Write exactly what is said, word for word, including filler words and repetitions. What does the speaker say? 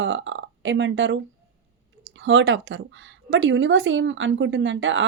ఏమంటారు, హర్ట్ అవుతారు. But universe ఏం అనుకుంటుందంటే.